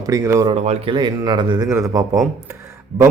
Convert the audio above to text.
அப்படிங்கிறவரோட வாழ்க்கையில் என்ன நடந்ததுங்கிறத பார்ப்போம்.